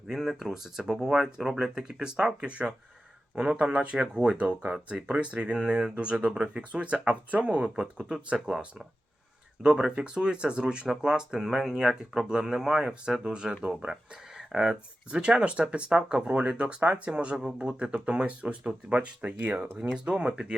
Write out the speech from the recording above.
Він не труситься, бо бувають, роблять такі підставки, що воно там наче як гойдалка, цей пристрій, він не дуже добре фіксується, а в цьому випадку тут все класно. Добре фіксується, зручно класти, в мене ніяких проблем немає, все дуже добре. Звичайно ж, ця підставка в ролі док-станції може бути. Тобто ми ось тут, бачите, є гніздо, ми під'єднуємо.